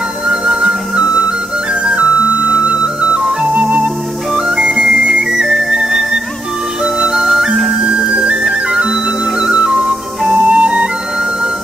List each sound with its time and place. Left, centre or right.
0.3 s music: right
2.6 s music: right
3.4 s music: right
4.5 s flute: right
5.9 s music: centre
7.8 s music: right